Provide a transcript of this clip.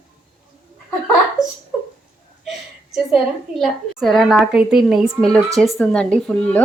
చూసారా ఇలా? సరే, నాకైతే నెయ్యి స్మెల్ వచ్చేస్తుందండి ఫుల్.